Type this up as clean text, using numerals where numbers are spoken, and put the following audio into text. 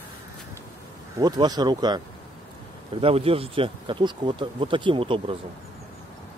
Вот ваша рука. Когда вы держите катушку вот таким вот образом.